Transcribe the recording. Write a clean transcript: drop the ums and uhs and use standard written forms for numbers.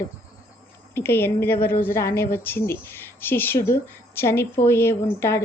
ఇక 8వ రోజు రానే వచ్చింది. శిష్యుడు చనిపోయే ఉంటాడు.